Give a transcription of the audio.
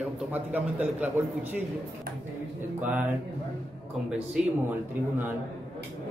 Automáticamente le clavó el cuchillo. El cual convencimos al tribunal.